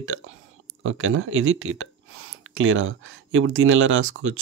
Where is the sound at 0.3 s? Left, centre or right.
Right.